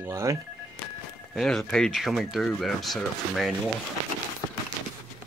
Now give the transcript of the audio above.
Line. And there's a page coming through, but I'm set up for manual.